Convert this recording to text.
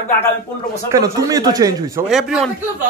আগামী 15 বছর। কেন, তুমিও তো চেঞ্জ হইছো, এভরিওয়ান।